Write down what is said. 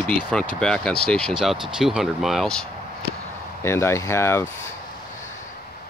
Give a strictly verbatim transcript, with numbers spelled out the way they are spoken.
B front to back on stations out to two hundred miles. And I have